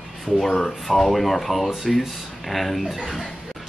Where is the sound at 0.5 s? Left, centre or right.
Centre.